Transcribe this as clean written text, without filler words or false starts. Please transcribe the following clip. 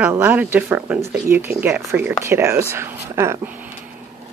A lot of different ones that you can get for your kiddos.